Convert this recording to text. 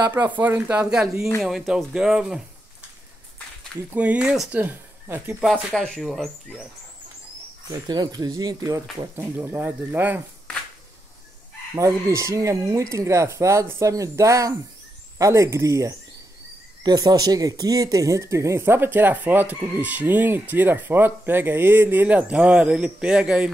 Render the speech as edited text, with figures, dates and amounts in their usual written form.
Lá para fora onde tá as galinhas, onde tá os galos. E com isso, aqui passa o cachorro, aqui, ó. Tem tranco tudinho, tem outro portão do lado lá. Mas o bichinho é muito engraçado, só me dá alegria. O pessoal chega aqui, tem gente que vem só para tirar foto com o bichinho, tira foto, pega ele, ele adora, ele pega, ele.